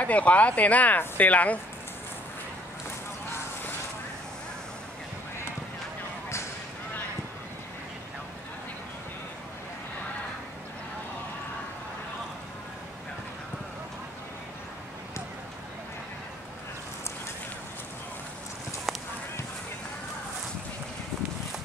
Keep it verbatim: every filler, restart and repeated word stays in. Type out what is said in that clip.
เตะขวาเตะหน้าเตะหลัง